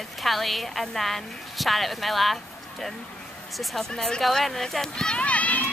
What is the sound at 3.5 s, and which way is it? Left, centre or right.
Speech, centre.